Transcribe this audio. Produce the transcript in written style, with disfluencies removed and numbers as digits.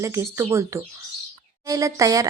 लगेच तो बोलतो, यायला तयार.